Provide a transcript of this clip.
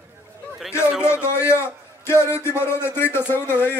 Queda un round todavía. Queda el último round de 30 segundos de ahí.